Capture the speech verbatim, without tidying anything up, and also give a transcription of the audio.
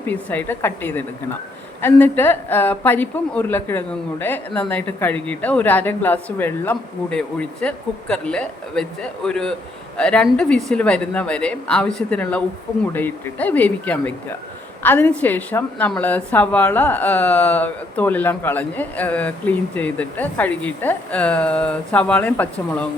പീസായിട്ട് കട്ട് ചെയ്തെടുക്കണം. എന്നിട്ട് പരിപ്പും ഉരുളക്കിഴങ്ങും കൂടെ നന്നായിട്ട് കഴുകിയിട്ട് ഒരു അര ഗ്ലാസ് വെള്ളം കൂടെ ഒഴിച്ച് കുക്കറിൽ വെച്ച് ഒരു രണ്ട് വിസിൽ വരുന്നവരെ ആവശ്യത്തിനുള്ള ഉപ്പും കൂടെ ഇട്ടിട്ട് വേവിക്കാൻ വെക്കുക. അതിനുശേഷം നമ്മൾ സവാള തോലെല്ലാം കളഞ്ഞ് ക്ലീൻ ചെയ്തിട്ട് കഴുകിയിട്ട് സവാളയും പച്ചമുളകും.